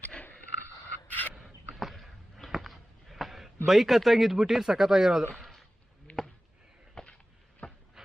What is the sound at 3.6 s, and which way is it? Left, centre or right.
Speech, centre.